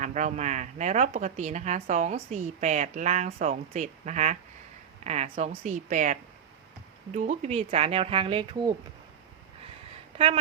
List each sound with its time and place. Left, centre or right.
0.0 s a woman's voice: right
10.2 s a woman's voice: right